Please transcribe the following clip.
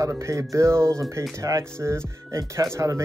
How to pay bills and pay taxes, and cats how to make